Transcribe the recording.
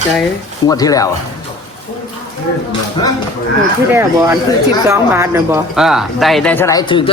ใจ งวดที่แล้ว งวดที่แล้วบ่ อันที่ 12 บาทน่ะบ่ ได้เท่าไหร่ ถืก